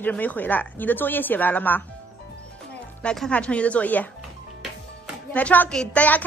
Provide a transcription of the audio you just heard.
一直没回来，你的作业写完了吗？没有。来看看成宇的作业。来，窗给大家看。